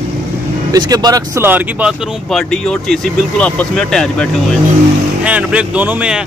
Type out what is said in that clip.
इसके बरक्स सलार की बात करूं, बॉडी और चेसी बिल्कुल आपस में अटैच बैठे हुए हैं। हैंड ब्रेक दोनों में है।